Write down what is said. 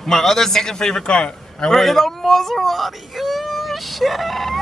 My other second favorite car. We're in a Maserati. Oh, shit.